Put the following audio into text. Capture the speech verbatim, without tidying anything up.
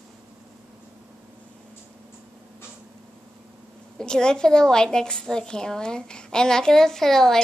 Can I put it right next to the camera? I'm not gonna put it like.